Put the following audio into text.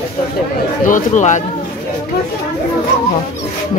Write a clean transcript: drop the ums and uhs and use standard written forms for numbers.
Do outro lado. Ó.